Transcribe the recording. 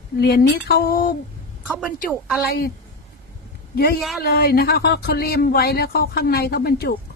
เหรียญนี้เขาบรรจุอะไร เยอะแยะเลยนะคะเขาเลี่ยมไว้แล้วเขาข้างในเขาบรรจุ